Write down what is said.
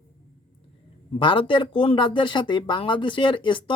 ভারতের কোন রাজ্যের সাথে বাংলাদেশের স্থল